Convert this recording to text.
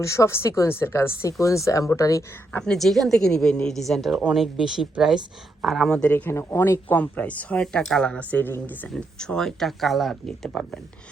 সব সিকোয়েন্সের কাজ, সিকোয়েন্স এমব্রয়ডারি। আপনি যেখান থেকে নেবেন এই ডিজাইনটার অনেক বেশি প্রাইস, আর আমাদের এখানে অনেক কম প্রাইস। 6টা কালার আছে এই রিং ডিজাইন, 6টা কালার নিতে পারবেন।